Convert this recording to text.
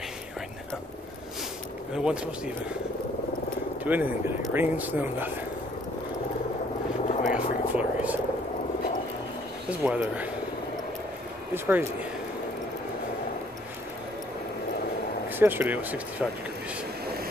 Right now. And it wasn't supposed to even do anything today. Rain, snow, nothing. And we got freaking flurries. This weather is crazy. Because yesterday it was 65 degrees.